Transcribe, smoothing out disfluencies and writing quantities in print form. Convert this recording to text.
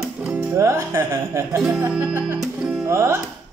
Oh?